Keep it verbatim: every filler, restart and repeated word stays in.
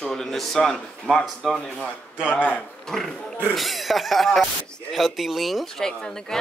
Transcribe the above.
In the sun, Max done him. Done him. Healthy lean. Straight from the ground.